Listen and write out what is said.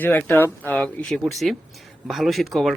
একটা ইসে করছি, ভালো শীত কভার।